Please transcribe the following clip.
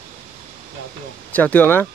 Trèo tường. Trèo tường á?